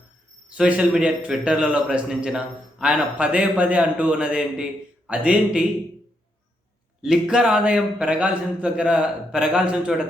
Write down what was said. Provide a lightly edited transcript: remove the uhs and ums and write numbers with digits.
Social media ట్విట్టర్లలో ప్రశ్నించిన ఆయన పదే పదే అంటూ ఉన్నదేంటి, అదేంటి లిక్కర్ ఆదాయం పెరగాల్సిన చోట.